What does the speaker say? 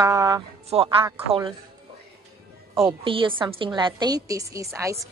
For alcohol or beer, something like that. This is ice.